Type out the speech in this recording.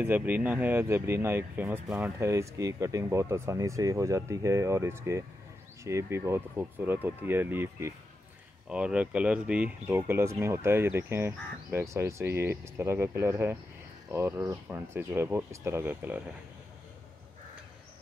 ज़ेब्रीना है। ज़ेब्रीना एक famous plant है। इसकी कटिंग बहुत आसानी से हो जाती है और इसके शेप भी बहुत खूबसूरत होती है लीफ की, और कलर्स भी दो कलर्स में होता है। ये देखें, बैक साइड से ये इस तरह का कलर है और फ्रंट से जो है वो इस तरह का कलर है।